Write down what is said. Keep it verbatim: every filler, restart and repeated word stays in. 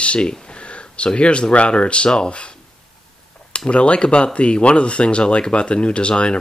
C. So here's the router itself. What I like about the, one of the things I like about the new design of